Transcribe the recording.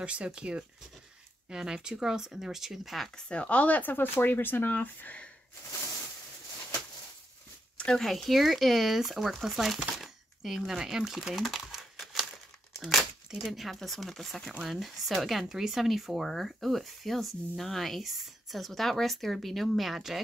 They're so cute. And I have two girls and there was two in the pack. So all that stuff was 40% off. Okay, here is a Work Plus Life thing that I am keeping. They didn't have this one at the second one. So again, $3.74. Oh, it feels nice. It says, without risk, there would be no magic.